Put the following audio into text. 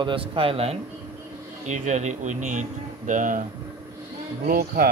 For the skyline, usually we need the blue.